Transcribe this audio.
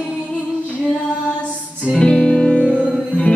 Just to.